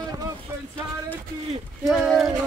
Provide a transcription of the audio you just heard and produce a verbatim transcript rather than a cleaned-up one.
Quiero pensar en ti. Quiero.